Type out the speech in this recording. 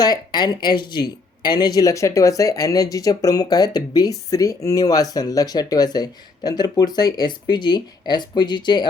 आहे NSG. NSG लक्षात ठेवायचं आहे. NSGचे प्रमुख आहेत बी श्रीनिवासन, लक्षात ठेवायचं आहे. त्यानंतर पुढचं आहे SPG. SPGचे.